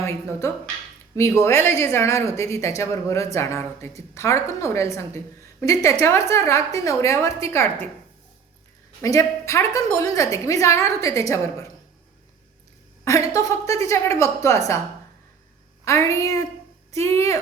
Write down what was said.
माहीत नव्हतं. मी गोव्याला जे जाणार होते ती त्याच्याबरोबरच जाणार होते. ती थाडकन नवऱ्याला सांगते, म्हणजे त्याच्यावरचा राग ती नवऱ्यावरती काढते. म्हणजे फाडकन बोलून जाते की मी जाणार होते त्याच्याबरोबर, आणि तो फक्त तिच्याकडे बघतो असा. आणि ती.